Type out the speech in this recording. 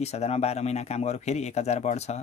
30,000मा 12 महिना काम गर्यो फेरि 1,000 बढ्छ।